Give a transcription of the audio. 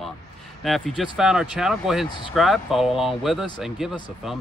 Now, if you just found our channel, go ahead and subscribe, follow along with us, and give us a thumbs